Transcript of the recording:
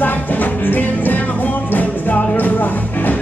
Skins and the horns, well, they started to rock.